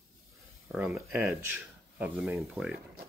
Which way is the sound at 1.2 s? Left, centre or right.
Right.